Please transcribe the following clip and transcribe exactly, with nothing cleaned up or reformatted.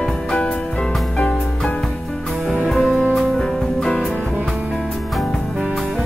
(no speech)